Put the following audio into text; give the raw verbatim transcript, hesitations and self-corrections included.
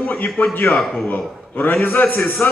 І подякував організації.